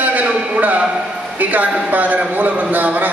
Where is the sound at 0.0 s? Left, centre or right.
Right.